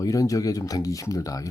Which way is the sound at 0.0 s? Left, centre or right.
Left.